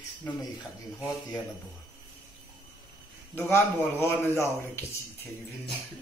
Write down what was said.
Numei khat in hotel abol. Dukan bol ho na jao le kichih thei uvin.